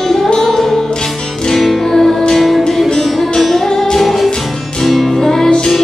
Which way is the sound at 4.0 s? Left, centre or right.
Centre.